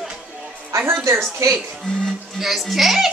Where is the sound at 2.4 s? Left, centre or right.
Centre.